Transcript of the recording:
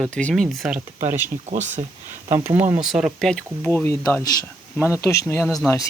От візьміть зараз теперішні коси, там, по-моєму, 45 кубові і далі. У мене точно, я не знаю,